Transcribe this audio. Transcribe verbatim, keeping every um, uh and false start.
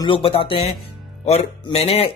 लोग बताते हैं। और मैंने।